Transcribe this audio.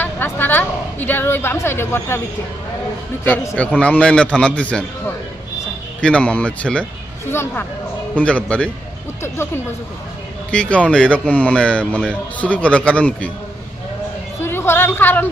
রাস্তাটা এটার ওই বাম সাইডে ঘরটার ভিতরে ঢুকে রয়েছে। এখন আপনার না থানা দিছেন? কি নাম আপনার ছেলে? সুজন ফান। কোন জায়গাত বাড়ি? উত্তর দক্ষিণ বজুকে। কি কারণে এরকম মানে মানে চুরি করার কারণ কি? চুরি করার কারণ।